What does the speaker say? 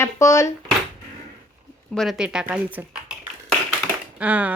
Apple. बरं, ते टाक आधी, चल. हां.